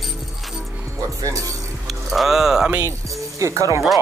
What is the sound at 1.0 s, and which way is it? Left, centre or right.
Speech, right.